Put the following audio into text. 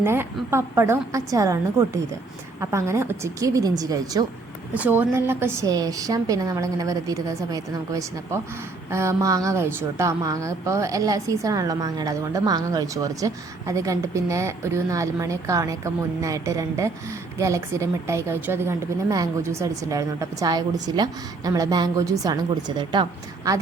പിന്നെ പപ്പടവും അച്ചാറാണ് കൂട്ടിയത്. അപ്പം അങ്ങനെ ഉച്ചയ്ക്ക് വിരിഞ്ചി കഴിച്ചു. ചോറിനെല്ലൊക്കെ ശേഷം പിന്നെ നമ്മളിങ്ങനെ വെറുതെ ഇരുന്ന സമയത്ത് നമുക്ക് വിശന്നപ്പോൾ മാങ്ങ കഴിച്ചു കേട്ടോ. മാങ്ങ ഇപ്പോൾ എല്ലാ സീസണാണല്ലോ മാങ്ങയുടെ, അതുകൊണ്ട് മാങ്ങ കഴിച്ചു കുറച്ച്. അത് കണ്ട് പിന്നെ ഒരു 4 മണിയൊക്കെ ആവണയൊക്കെ മുന്നായിട്ട് 2 ഗാലക്സിയുടെ മിഠായി കഴിച്ചു. അത് കണ്ട് പിന്നെ മാംഗോ ജ്യൂസ് അടിച്ചിട്ടുണ്ടായിരുന്നു കേട്ടോ. അപ്പോൾ ചായ കുടിച്ചില്ല, നമ്മൾ മാംഗോ ജ്യൂസാണ് കുടിച്ചത് കേട്ടോ. അത്.